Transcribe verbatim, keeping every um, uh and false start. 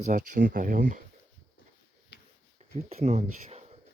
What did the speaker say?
Zaczynają kwitnąć.